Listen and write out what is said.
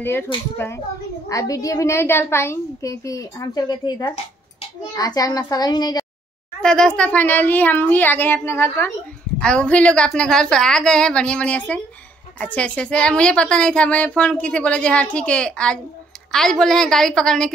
Late हो चुका है। अब वीडियो भी नहीं डाल पाई क्योंकि हम चल गए थे इधर, अचार मसाला भी नहीं डाल। तो दोस्तों फाइनली हम भी आ गए हैं अपने घर पर और वो भी लोग अपने घर पर आ गए हैं बढ़िया बढ़िया से, अच्छे अच्छे से। मुझे पता नहीं था, मैं फ़ोन की थी, बोले जी हाँ ठीक है, आज बोले हैं गाड़ी पकड़ने के।